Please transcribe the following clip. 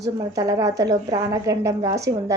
మన తలరాతలో ప్రాణగండం రాసి ఉందా.